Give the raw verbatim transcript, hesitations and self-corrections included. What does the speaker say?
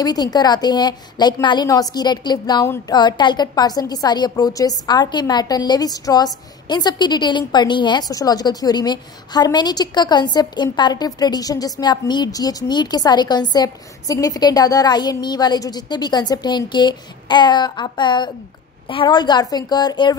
भी थिंकर आते हैं, like Malinowski, Radcliffe Brown, Talcott Parson की सारी अप्रोचेस, are के मैटन, लेवी स्ट्रॉस, इन सब की डिटेलिंग पढ़नी है सोशोलॉजिकल थ्योरी में। हर्मेनिटिक का concept, imperative tradition जिसमें आप मीड, जी एच मीड के सारे concept, significant other, I and me वाले जो जितने भी कंसेप्ट हैं इनके, आप हेरोल्ड गारफिंकल,।